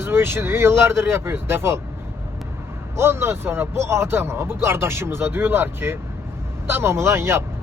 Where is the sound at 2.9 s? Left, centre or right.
Right.